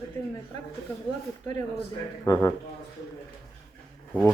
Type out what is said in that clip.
Адміністративної практики Гулак Вікторія Володимирівна. Ага.